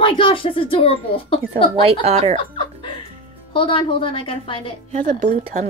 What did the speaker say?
My gosh, that's adorable. It's a white otter. Hold on, hold on, I gotta find it. It has a blue tummy.